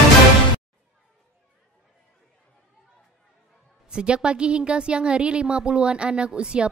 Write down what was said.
Sejak pagi hingga siang hari, 50-an anak usia